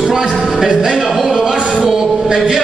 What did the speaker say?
Christ has laid a hold of us for, they get